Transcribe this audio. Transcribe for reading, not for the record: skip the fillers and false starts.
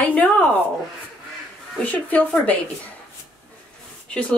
I know. We should feel for baby. She's